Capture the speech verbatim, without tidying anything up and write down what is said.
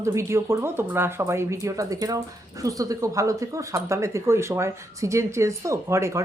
Video করবো, তোমরা সবাই এই ভিডিওটা দেখে নাও। সুস্থ থেকো, ভালো থেকো, সাবধানে থেকো। এই সময় সিজন চেঞ্জ তো, ঘরে ঘরে।